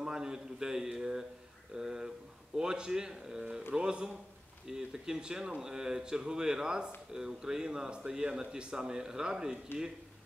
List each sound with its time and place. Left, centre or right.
0.0 s a man's voice: centre